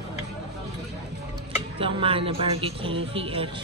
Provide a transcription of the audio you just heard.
Don't mind the Burger King, he extra.